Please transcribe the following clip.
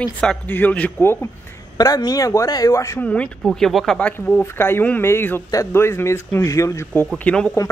Sacos de gelo de coco. Pra mim agora eu acho muito, porque eu vou acabar que vou ficar aí um mês ou até 2 meses com gelo de coco aqui. Não vou comprar.